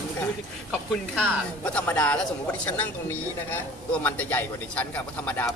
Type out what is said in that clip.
ขอบคุณค่ะ เพราะธรรมดาถ้าสมมติว่าดิฉันนั่งตรงนี้นะคะ ตัวมันจะใหญ่กว่าดิฉันค่ะเพราะธรรมดา